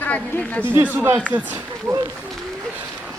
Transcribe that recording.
Иди сюда, отец.